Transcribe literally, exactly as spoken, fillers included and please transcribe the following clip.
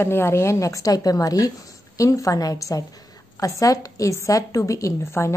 करने आ रहे हैं नेक्स्ट टाइप है हमारी infinite set. A set is said to be infinite.